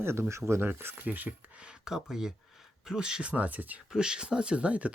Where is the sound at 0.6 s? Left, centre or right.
Right.